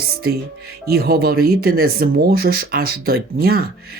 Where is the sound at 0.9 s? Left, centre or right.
Right.